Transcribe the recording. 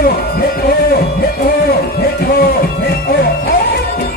He o he o he o he o.